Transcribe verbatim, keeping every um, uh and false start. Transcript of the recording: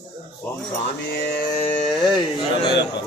ஓம் சாமியே.